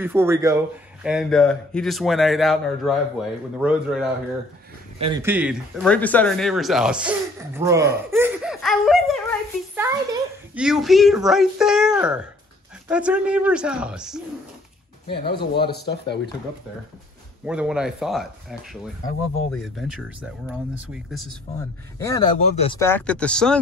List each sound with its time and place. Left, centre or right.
0.0 s speech: centre
15.5 s speech: left
17.5 s speech: centre